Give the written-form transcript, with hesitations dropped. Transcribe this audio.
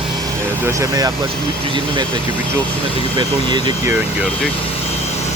Döşeme yaklaşık 320 metreküp, 330 metreküp beton yiyecek diye öngördük.